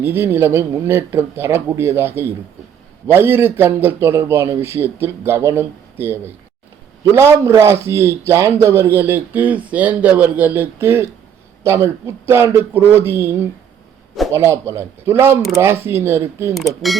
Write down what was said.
நிதி நிலைமை முன்னேற்றம் தரக்கூடியதாக இருக்கும். வயிறு, கண்கள் தொடர்பான விஷயத்தில் கவனம் தேவை. துலாம் ராசியை சார்ந்தவர்களுக்கு சேர்ந்தவர்களுக்கு தமிழ் புத்தாண்டு குரோதியின் பலாபலன். துலாம் ராசியினருக்கு இந்த புது